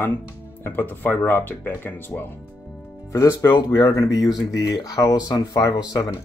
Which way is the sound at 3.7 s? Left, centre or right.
Left.